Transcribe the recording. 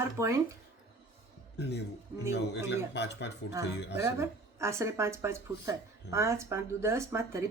Point 90 9 એટલે 5-5 ફૂટ થઈ ગયું. બરાબર, આશરે 5-5 ફૂટ થાય. 5 5 દુ 10, 5 તરી.